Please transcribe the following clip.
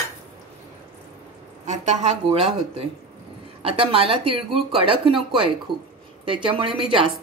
आता हा गोळा होतोय. आता मला तिळगुळ कडक नको आहे खूप, त्याच्यामुळे मी जास्त.